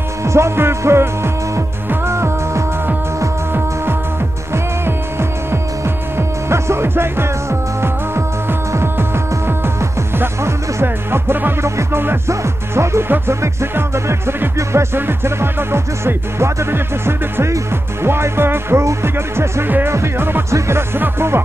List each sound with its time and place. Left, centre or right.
0.2 s music: right
6.1 s music: right
11.6 s music: right